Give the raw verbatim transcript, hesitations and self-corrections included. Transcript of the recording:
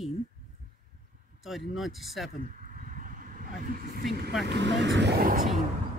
Died in ninety-seven. I think back in nineteen fourteen.